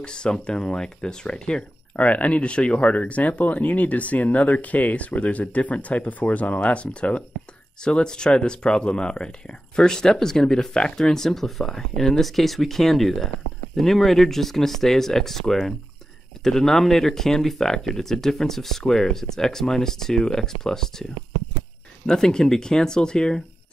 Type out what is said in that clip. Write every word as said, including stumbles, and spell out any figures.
Something like this right here. All right, I need to show you a harder example, and you need to see another case where there's a different type of horizontal asymptote. So let's try this problem out right here. First step is gonna be to factor and simplify, and in this case we can do that. The numerator is just gonna stay as x squared, but the denominator can be factored. It's a difference of squares. It's x minus two, x plus two. Nothing can be canceled here.